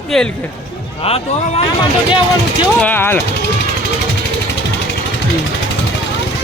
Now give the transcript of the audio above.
બેલ કે. હા, તો આમાં તો દેવાનું છે હો. હા, હાલો.